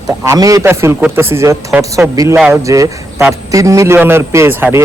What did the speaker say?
তো আমি এটা ফিল করতেছি যে থটস অফ বিল্লাল যে তার 3 মিলিয়নের পেজ হারিয়ে।